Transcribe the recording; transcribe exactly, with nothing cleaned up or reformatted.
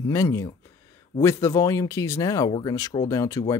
menu. With the volume keys now, we're gonna scroll down to wipe.